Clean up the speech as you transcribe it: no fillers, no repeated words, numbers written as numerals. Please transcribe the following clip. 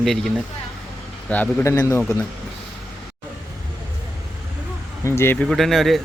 ഇരിക്കുന്നത്. റാബിക്കുട്ടൻ എന്ത് നോക്കുന്നു? ജെ പി കുട്ടനെ ഒരു